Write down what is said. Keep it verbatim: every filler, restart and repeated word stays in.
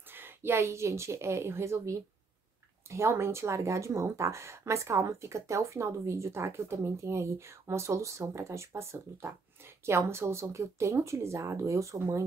E aí, gente, é, eu resolvi realmente largar de mão, tá? Mas calma, fica até o final do vídeo, tá? Que eu também tenho aí uma solução pra tá te passando, tá? Que é uma solução que eu tenho utilizado, eu sou mãe.